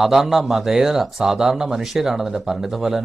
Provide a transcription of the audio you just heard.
സാധാരണ മനുഷ്യരാണ് അതിന്റെ പരിണിതഫലം.